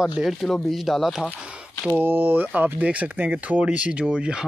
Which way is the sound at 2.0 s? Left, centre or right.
Right.